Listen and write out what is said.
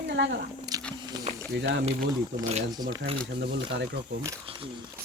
এটা আমি বলি তোমার, এখন তোমার ফ্যামিলির সামনে বললে তার একরকম।